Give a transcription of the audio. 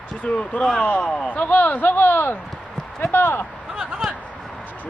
지수 돌아. 서건, 서건! 해봐!